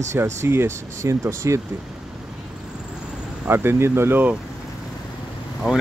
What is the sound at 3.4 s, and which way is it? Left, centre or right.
Speech, right.